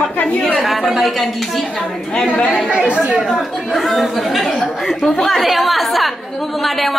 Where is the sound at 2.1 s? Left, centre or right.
Left.